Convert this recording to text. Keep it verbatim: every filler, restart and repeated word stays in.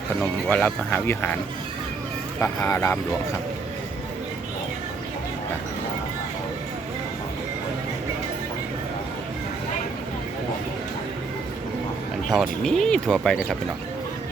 พนมวรมหาวิหาร พระอารามหลวงครับ นะ อันทอนี่มีทั่วไปเลยครับพี่น้อง